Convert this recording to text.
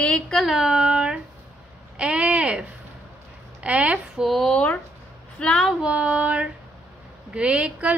Grey color. F. F for flower. Grey color.